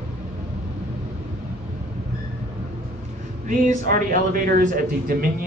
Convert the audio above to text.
These are the elevators at the Dominion.